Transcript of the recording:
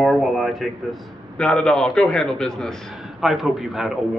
While I take this? Not at all. Go handle business. I hope you've had a